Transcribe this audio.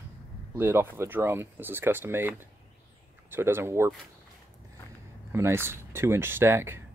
Lid off of a drum. This is custom made so it doesn't warp. Have a nice 2-inch stack.